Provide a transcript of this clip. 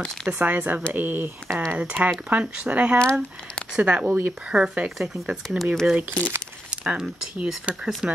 The size of a tag punch that I have, so that will be perfect. I think that's going to be really cute to use for Christmas.